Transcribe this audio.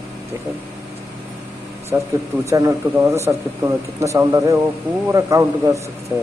देखो circuit 2 channel 2 का मतलब सर्किट 2 में कितना साउंडर है वो पूरा काउंट कर सकते हैं।